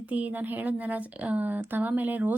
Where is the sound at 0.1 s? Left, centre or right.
Centre.